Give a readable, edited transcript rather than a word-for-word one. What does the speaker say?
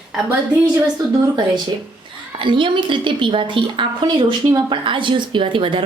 આ બધી જ વસ્તુ દૂર કરે છે. નિયમિત રીતે પીવાથી આંખોની રોશનીમાં પણ આ જ્યુસ પીવાથી વધારો.